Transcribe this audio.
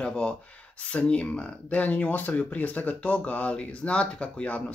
Sa njim. Dejan je nju ostavio prije svega toga, ali znate kako javnost.